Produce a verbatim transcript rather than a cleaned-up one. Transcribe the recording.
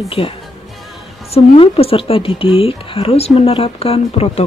Tiga. Semua peserta didik harus menerapkan protokol.